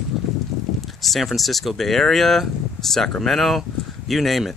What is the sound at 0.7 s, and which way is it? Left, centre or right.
Speech, centre.